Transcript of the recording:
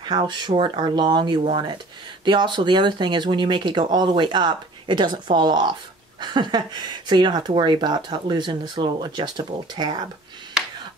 How short or long you want it. The other thing is when you make it go all the way up, it doesn't fall off. So you don't have to worry about losing this little adjustable tab.